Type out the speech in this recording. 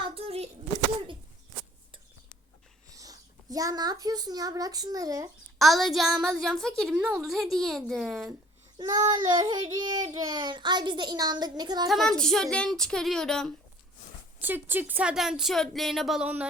Dur dur dur. Ya ne yapıyorsun ya, bırak şunları. Alacağım alacağım, fakirim, ne olur hediye edin. Ne olur hediye edin. Ay biz de inandık, ne kadar Tamam, fakirsin. tişörtlerini çıkarıyorum. Çık çık, zaten tişörtlerine balonlar.